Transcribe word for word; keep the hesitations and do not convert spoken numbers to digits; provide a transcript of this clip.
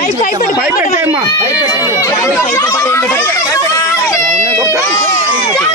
Pipe పెట్టేయమ్మా.